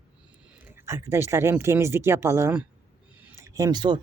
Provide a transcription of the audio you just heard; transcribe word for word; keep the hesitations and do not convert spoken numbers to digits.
Arkadaşlar hem temizlik yapalım hem sohbet.